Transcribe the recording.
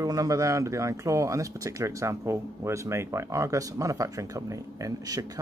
Number there under the Iron Claw, and this particular example was made by Argus Manufacturing Company in Chicago.